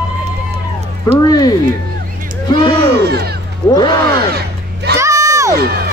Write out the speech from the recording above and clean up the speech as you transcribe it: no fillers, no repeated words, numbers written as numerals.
3, 2, 1, go!